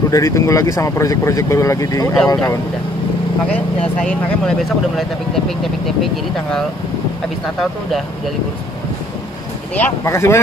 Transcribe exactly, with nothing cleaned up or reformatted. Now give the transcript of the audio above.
Udah ditunggu lagi sama project-project baru lagi di awal udah, udah, tahun. Udah. Makanya nyelesain, makanya mulai besok udah mulai tapping-tapping, tapping-tapping. Jadi tanggal habis Natal tuh udah udah libur semua. Gitu ya. Makasih banyak.